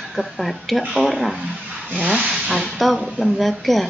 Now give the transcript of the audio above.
kepada orang ya atau lembaga.